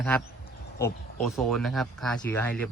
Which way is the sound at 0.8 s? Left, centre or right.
Centre.